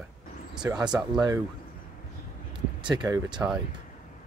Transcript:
So it has that low tick over type.